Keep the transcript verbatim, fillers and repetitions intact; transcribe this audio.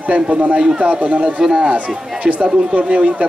Tempo non ha aiutato nella zona A S I, c'è stato un torneo internazionale.